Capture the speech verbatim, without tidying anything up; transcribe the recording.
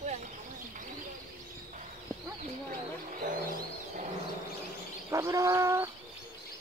까불아.